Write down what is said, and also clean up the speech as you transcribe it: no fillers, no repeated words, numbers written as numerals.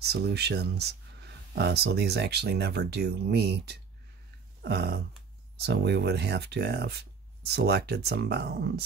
Solutions. So these actually never do meet. So we would have to have selected some bounds.